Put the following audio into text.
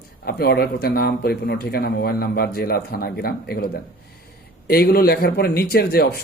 আপনি অর্ডার করতে নাম, পরিপূর্ণ ঠিকানা, মোবাইল নাম্বার, জেলা, থানা, গ্রাম এগুলো দেন। এইগুলো লেখার পরে নিচের যে অপশন।